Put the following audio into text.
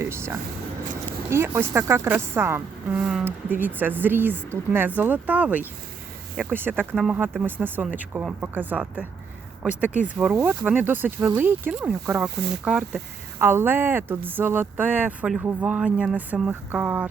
І ось така краса. Дивіться, зріз тут не золотавий. Якось я так намагатимусь на сонечко вам показати. Ось такий зворот, вони досить великі, ну, як оракульні карти, але тут золоте фольгування на самих картах.